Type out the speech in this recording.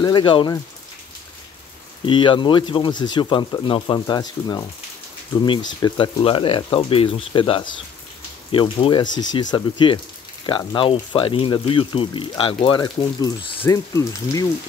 É legal, né? E à noite vamos assistir o Fantástico. Não, Fantástico não. Domingo Espetacular, talvez uns pedaços. Eu vou assistir, sabe o quê? Canal Farina do YouTube, agora com 200 mil.